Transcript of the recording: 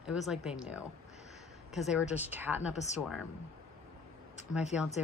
It was like they knew because they were just chatting up a storm. My fiance